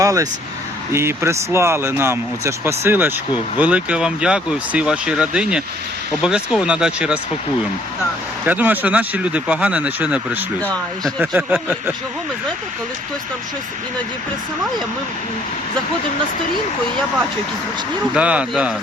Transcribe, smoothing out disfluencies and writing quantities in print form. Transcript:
І прислали нам оце ж посилочку. Велике вам дякую всій вашій родині. Обов'язково на дачі розпакуємо. Так. Я думаю, що наші люди погано нічого не пришлють. Да, і ще чого ми, знаєте, коли хтось там щось іноді присилає, ми заходимо на сторінку, і я бачу якісь ручні роботи, я вже.